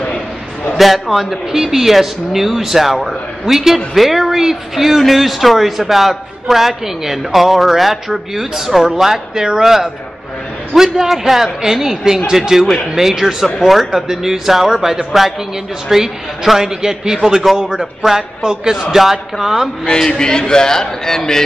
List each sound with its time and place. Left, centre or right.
0.7 s speech: centre
20.0 s a man's voice: centre